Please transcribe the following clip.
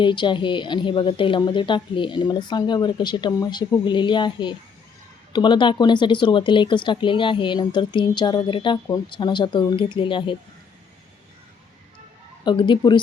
घ्यायची आहे आणि हे बघा, तेलामध्ये टाकली आणि मला सांगा बरं कशी टम्म अशी फुगलेली आहे. तुम्हाला दाखवण्यासाठी सुरुवातीला एकच टाकलेली आहे, नंतर 3-4 वगैरे टाकून छान अशा तळून घेतलेल्या आहेत. अगदी पुरी.